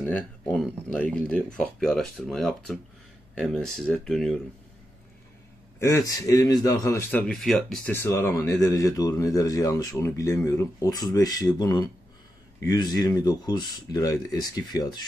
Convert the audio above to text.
Ne? Onunla ilgili de ufak bir araştırma yaptım. Hemen size dönüyorum. Evet, elimizde arkadaşlar bir fiyat listesi var ama ne derece doğru ne derece yanlış onu bilemiyorum. 35'li bunun 129 liraydı eski fiyatı.